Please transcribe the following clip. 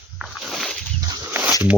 Це.